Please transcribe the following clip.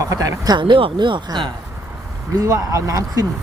เข้าใจไหม ค่ะนึกออกนึกออกค่ะ หรือว่าเอาน้ำขึ้น